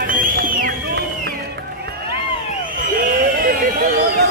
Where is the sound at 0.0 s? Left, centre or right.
Right.